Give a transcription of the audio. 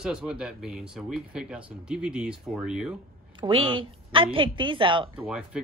So that's what that means. So we picked out some DVDs for you. I picked these out. The wife picked.